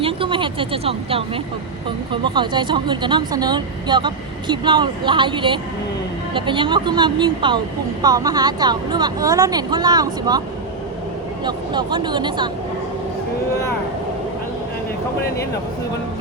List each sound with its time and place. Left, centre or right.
0.0 s speech: centre
2.3 s speech: centre
11.4 s speech: centre